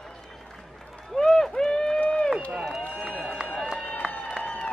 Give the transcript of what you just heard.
Woohoo!